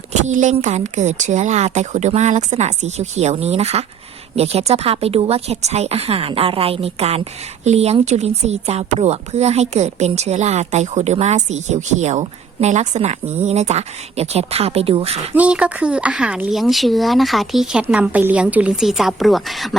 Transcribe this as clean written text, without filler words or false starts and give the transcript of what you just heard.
ที่เร่งการเกิดเชื้อราไตรโคเดอร์มาลักษณะสีเขียวๆนี้นะคะ เดี๋ยวแคทจะพาไปดูว่าแคทใช้อาหารอะไรในการเลี้ยงจุลินทรีย์จาวปลวก เพื่อให้เกิดเป็นเชื้อราไตรโคเดอร์มาสีเขียวๆในลักษณะนี้นะจ๊ะ เดี๋ยวแคทพาไปดูค่ะ นี่ก็คืออาหารเลี้ยงเชื้อนะคะ ที่แคทนำไปเลี้ยงจุลินทรีย์จาวปลวก